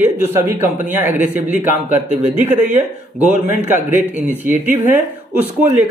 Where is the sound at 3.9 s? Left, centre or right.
Centre.